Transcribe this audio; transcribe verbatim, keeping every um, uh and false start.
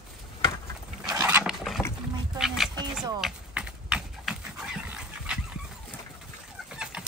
Oh my goodness, Hazel.